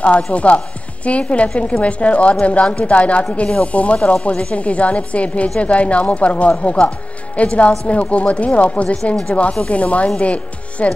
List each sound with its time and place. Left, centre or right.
0.3 s speech: left